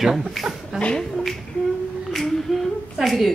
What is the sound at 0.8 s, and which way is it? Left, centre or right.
Speech, left.